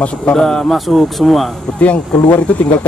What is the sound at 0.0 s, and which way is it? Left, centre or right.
Speech, left.